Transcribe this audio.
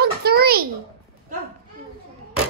Three. Go.